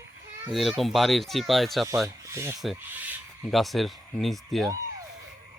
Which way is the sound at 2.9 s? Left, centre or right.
Right.